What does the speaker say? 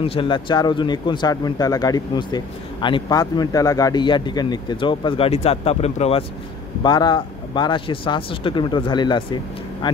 जंक्शनला 4 वाजून 59 मिनिटाला गाडी पोहोचते आणि 5 मिनिटाला गाडी या ठिकाणी निघते. जवळपास गाडीचा आत्तापर्यंत प्रवास 1266 किलोमीटर झालेला असेल. आणि